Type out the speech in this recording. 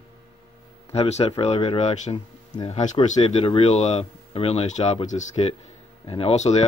Have it set for elevator action. Yeah, HighScoresave did a real nice job with this kit, and also they